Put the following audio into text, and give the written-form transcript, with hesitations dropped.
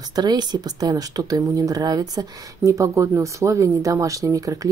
В стрессе, постоянно что-то ему не нравится, ни погодные условия, ни домашний микроклимат.